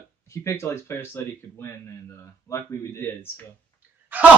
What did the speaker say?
He picked all these players so that he could win, and luckily we did. So.